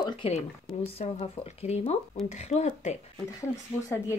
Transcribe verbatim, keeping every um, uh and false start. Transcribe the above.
فوق الكريمة، نوزعوها فوق الكريمة وندخلوها تطيب. ندخل البسبوسه ديالي.